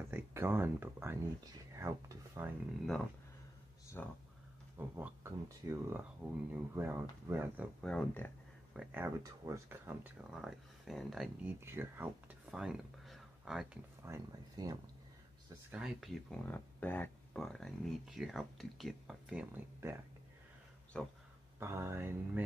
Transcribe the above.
They gone, but I need your help to find them. So, welcome to a whole new world, where the world that where avatars come to life, and I need your help to find them. I can find my family. So the sky people are back, but I need your help to get my family back. So find me.